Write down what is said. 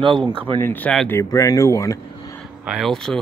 Another one coming in Saturday, a brand new one. I also